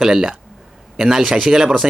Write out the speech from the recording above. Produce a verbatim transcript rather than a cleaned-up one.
എന്നാൽ ശശികല പ്രസംഗ.